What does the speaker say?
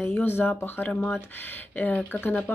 Ее запах, аромат, как она пахнет.